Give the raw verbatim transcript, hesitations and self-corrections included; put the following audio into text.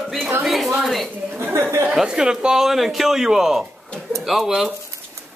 Big piece on it. That's gonna fall in and kill you all. Oh well.